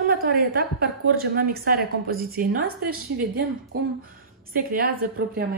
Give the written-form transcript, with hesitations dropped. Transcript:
Următoarea etapă, parcurgem la mixarea compoziției noastre și vedem cum se creează propria.